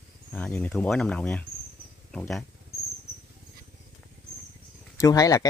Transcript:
Vườn này thu bói năm đầu nha. Một trái. Chú thấy là cái.